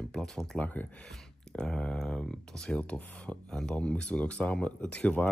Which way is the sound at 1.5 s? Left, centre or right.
Centre.